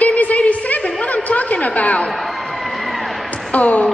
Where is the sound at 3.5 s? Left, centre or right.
Left.